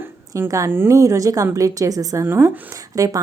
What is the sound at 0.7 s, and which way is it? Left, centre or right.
Speech, right.